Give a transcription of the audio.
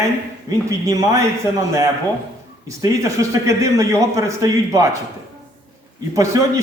Він піднімається на небо і стається щось таке дивне, його перестають бачити. І по сьогоднішній